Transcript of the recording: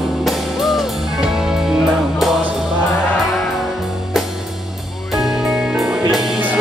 Não posso parar. Por isso.